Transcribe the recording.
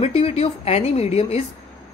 Permittivity of any medium is